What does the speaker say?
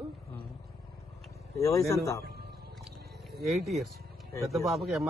ఏ వయసు ఎంత? 8 ఇయర్స్. పెద్ద పాపకి.